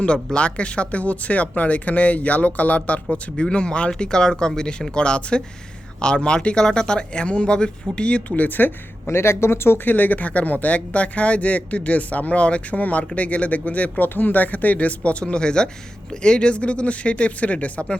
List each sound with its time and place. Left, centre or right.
0.0 s speech: left
8.4 s speech: left